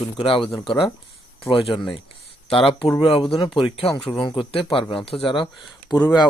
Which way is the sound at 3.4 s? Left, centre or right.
Left.